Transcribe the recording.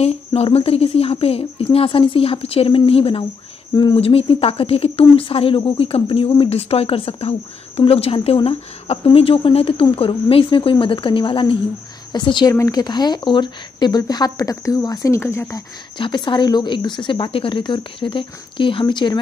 Normal तरीके से यहाँ पे इतनी आसानी से यहाँ पे चेयरमैन नहीं बनाऊँ, मुझ में इतनी ताकत है कि तुम सारे लोगों की कंपनियों को मैं डिस्ट्रॉय कर सकता हूँ, तुम लोग जानते हो ना। अब तुम्हें जो करना है तो तुम करो, मैं इसमें कोई मदद करने वाला नहीं हूँ। ऐसे चेयरमैन कहता है और टेबल पे हाथ पटकते हुए वहाँ से निकल जाता है। जहाँ पे सारे लोग एक दूसरे से बातें कर रहे थे और कह रहे थे कि हमें चेयरमैन।